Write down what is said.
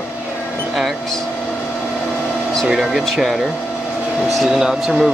Of X, so we don't get chatter. You see the knobs are moving.